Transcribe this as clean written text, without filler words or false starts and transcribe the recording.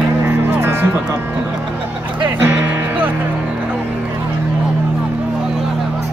Musta se olisi hyvä kappale.